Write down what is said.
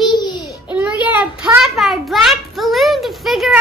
And we're gonna pop our black balloon to figure